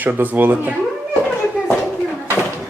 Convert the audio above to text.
Що дозволите. Ні, ну, ви можете зайти у нас.